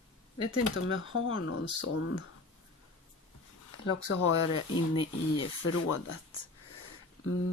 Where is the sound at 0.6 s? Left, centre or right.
Left.